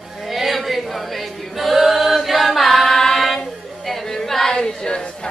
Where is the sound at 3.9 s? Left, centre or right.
Centre.